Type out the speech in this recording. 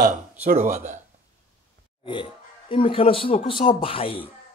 Soo dhawaada. Iminkana siduu ku soo baxay.